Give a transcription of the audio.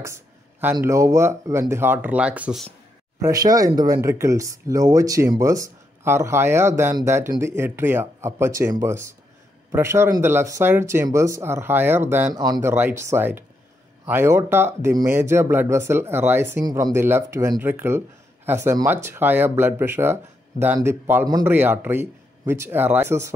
And lower when the heart relaxes. Pressure in the ventricles, lower chambers, are higher than that in the atria, upper chambers. Pressure in the left side chambers are higher than on the right side. Aorta, the major blood vessel arising from the left ventricle, has a much higher blood pressure than the pulmonary artery, which arises